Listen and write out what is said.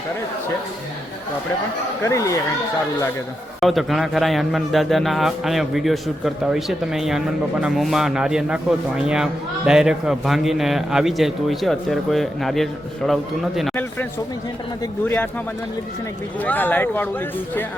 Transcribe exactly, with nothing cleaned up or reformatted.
કરે જ છે, તો આપણે પણ કરી લઈએ કંઈક સારું લાગે તો. તો ઘણા ખરા અહીંયા હનુમાન દાદાના આ- અહીંયા વિડીયો શૂટ કરતા હોય છે. તમે અહીંયા હનુમાન બાપાના મોંમાં નારિયેળ નાખો તો અહીંયા ડાયરેક્ટ ભાંગીને આવી જતું હોય છે. અત્યારે કોઈ નારિયેળ ચડાવતું નથી. ફ્રેન્ડ, શોપિંગ સેન્ટરમાંથી એક દોરી હાથમાં બાંધવાની લીધી છે ને એક બીજું એક આ લાઇટ વાળું લીધું છે.